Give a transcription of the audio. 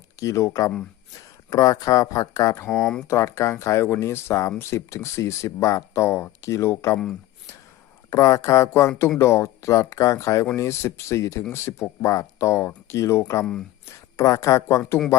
กิโลกรัม ราคาผักกาดหอมตลาดกลางขายวันนี้ 30-40 บาทต่อกิโลกรัม ราคากวางตุ้งดอกตลาดกลางขายวันนี้ 14-16 บาทต่อกิโลกรัม ราคากวางตุ้งใบ